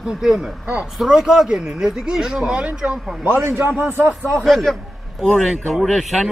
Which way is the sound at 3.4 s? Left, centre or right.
Right.